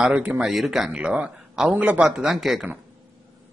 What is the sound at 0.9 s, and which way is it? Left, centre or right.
Speech, centre.